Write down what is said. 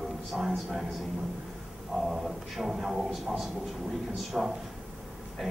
Science magazine, showing how it was possible to reconstruct a